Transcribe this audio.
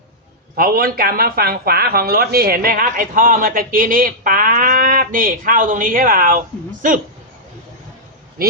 พอวนกลับมาฝั่งขวาของรถนี่เห็นไหมครับ ไอ้ท่อเมื่อตะกี้นี้ป๊าบนี่เข้าตรงนี้ใช่เปล่าซึบ น